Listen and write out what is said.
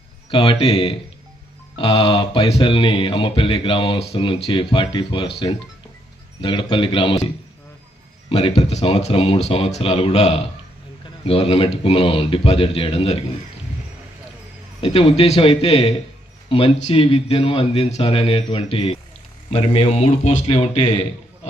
కాబట్టి ఆ పైసల్ని అమ్మపల్లి గ్రామస్తుల నుంచి 40%, దగడపల్లి గ్రామ మరి ప్రతి సంవత్సరం 3 సంవత్సరాలు కూడా గవర్నమెంట్కు మనం డిపాజిట్ చేయడం జరిగింది. అయితే ఉద్దేశం అయితే మంచి విద్యను అందించాలి అనేటువంటి, మరి మేము 3 పోస్టులే ఉంటే.